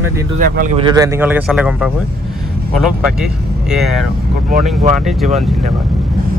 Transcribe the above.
দিনটো যে আপোনালোকে ভিডিঅ'টো এণ্ডিঙলৈকে চালে গম পাবই। ব'লক, বাকী এয়াই আৰু। গুড মৰ্ণিং গুৱাহাটী, জীৱন জিন্দাবাদ।